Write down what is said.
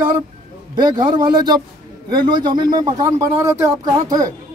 बेघर वाले जब रेलवे जमीन में मकान बना रहे थे, आप कहाँ थे?